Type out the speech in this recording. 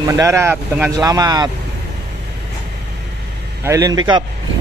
Mendarat dengan selamat. Aileen pickup.